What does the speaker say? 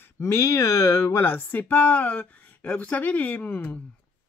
Mais voilà, c'est pas... Vous savez, les...